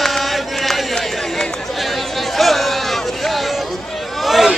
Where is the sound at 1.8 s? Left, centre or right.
Centre.